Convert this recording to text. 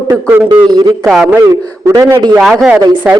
போட்டுக்கொண்டே இருக்காமல் உடனடியாக அதை சரி.